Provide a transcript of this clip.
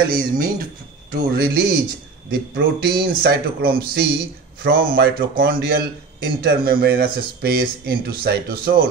Is meant to release the protein cytochrome C from mitochondrial intermembranous space into cytosol.